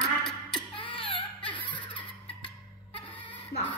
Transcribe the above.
Nou.